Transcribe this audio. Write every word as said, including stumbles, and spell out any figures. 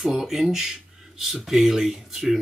Four inch Sapele through.